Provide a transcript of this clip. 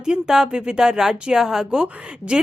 ವಿವಿಧ ರಾಜ್ಯ ಹಾಗೂ ಜಿಲ್ಲೆ.